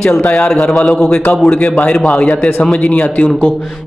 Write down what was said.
चलता यार घर वालों को कि कब उड़ के बाहर भाग जाते हैं, समझ ही नहीं आती उनको।